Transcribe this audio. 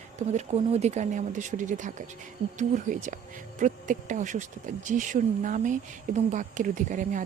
তোমাদের কোনো অধিকার নেই আমাদের শরীরে থাকার, দূর হয়ে যাও। প্রত্যেকটা অসুস্থতা যিশুর নামে এবং বাক্যের অধিকারে আমি।